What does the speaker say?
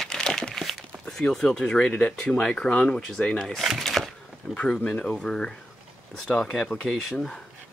The fuel filter is rated at 2 micron, which is a nice improvement over the stock application.